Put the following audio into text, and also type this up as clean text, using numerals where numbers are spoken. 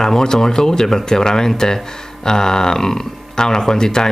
Molto molto utile perché veramente ha una quantità